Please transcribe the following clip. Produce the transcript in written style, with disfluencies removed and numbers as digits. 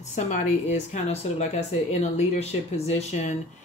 Somebody is kind of sort of, like I said, in a leadership position.